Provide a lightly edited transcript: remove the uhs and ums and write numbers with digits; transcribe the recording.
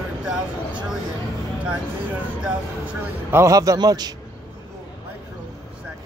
100,000 trillion times 800,000 trillion. I don't have that much.